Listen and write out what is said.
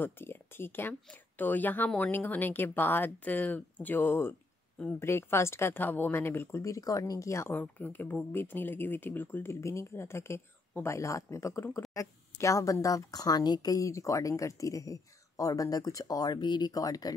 होती है, ठीक है। तो यहाँ मॉर्निंग होने के बाद जो ब्रेकफास्ट का था वो मैंने बिल्कुल भी रिकॉर्ड नहीं किया, और क्योंकि भूख भी इतनी लगी हुई थी, बिल्कुल दिल भी नहीं कर रहा था कि मोबाइल हाथ में पकड़ूँ। क्या बंदा खाने की रिकॉर्डिंग करती रहे और बंदा कुछ और भी रिकॉर्ड कर।